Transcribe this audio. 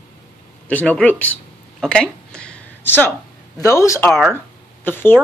There's no groups, okay? So those are the four